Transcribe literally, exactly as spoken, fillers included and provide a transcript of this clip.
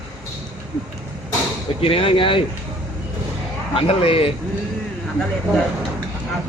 ไปกินได้ไง อาหารทะเล อืมอาหารทะเลเลย